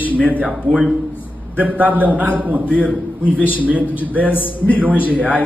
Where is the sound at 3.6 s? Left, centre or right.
Right.